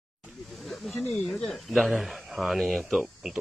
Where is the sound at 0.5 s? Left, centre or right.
Centre.